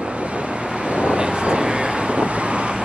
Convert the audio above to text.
Exterior.